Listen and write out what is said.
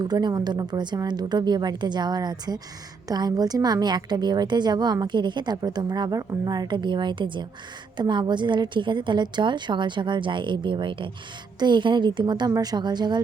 দুটো নেমন্তন্ন পড়েছে, মানে দুটো বিয়ে বাড়িতে যাওয়ার আছে। তো আমি বলছি মা আমি একটা বিয়ে বাড়িতে যাব, আমাকে রেখে তারপরে তোমরা আবার অন্য আরেকটা বিয়ে বাড়িতে যেও। তো মা বলছে তাহলে ঠিক আছে, তাহলে চল সকাল সকাল যাই এই বিয়ে বাড়িটায়। তো এখানে রীতিমতো আমরা সকাল সকাল।